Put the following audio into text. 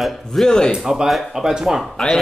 Really? I'll buy it tomorrow.